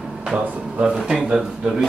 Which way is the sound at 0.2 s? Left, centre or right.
Centre.